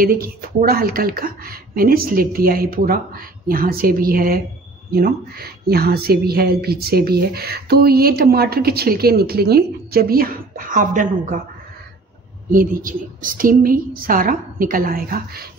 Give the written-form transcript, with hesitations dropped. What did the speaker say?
ये देखिए थोड़ा हल्का हल्का मैंने स्लिट दिया है पूरा, यहाँ से भी है, यहाँ से भी है, बीच से भी है। तो ये टमाटर के छिलके निकलेंगे जब ये हाफ डन होगा। ये देखिए स्टीम में ही सारा निकल आएगा।